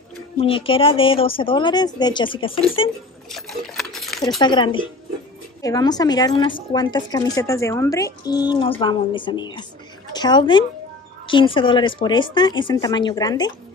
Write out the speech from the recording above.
Muñequera de 12 dólares de Jessica Simpson. Pero está grande. Vamos a mirar unas cuantas camisetas de hombre y nos vamos, mis amigas. Calvin, 15 dólares por esta. Es en tamaño grande.